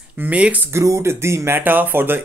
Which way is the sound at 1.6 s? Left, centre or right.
Right.